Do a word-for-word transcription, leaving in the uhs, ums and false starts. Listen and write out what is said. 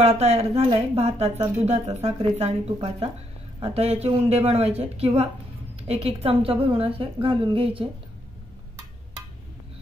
गोळा तयार झालाय भाताचा, दुधाचा, साखरेचा आणि तुपाचा. आता याचे उंडे बनवायचे किंवा एक एक चमचा भरून असे घालून घ्यायचे.